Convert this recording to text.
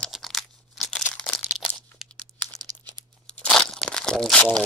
Brian Shaw.